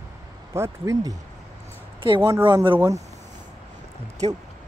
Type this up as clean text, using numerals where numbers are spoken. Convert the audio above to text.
But windy. Okay, wander on, little one. Thank you.